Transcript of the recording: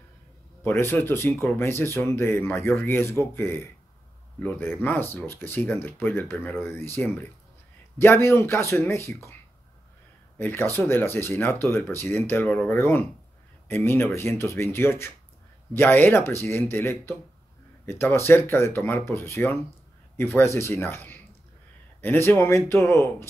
Por eso estos 5 meses son de mayor riesgo que los demás, los que sigan después del 1 de diciembre. Ya ha habido un caso en México, el caso del asesinato del presidente Álvaro Obregón en 1928. Ya era presidente electo, estaba cerca de tomar posesión y fue asesinado. En ese momento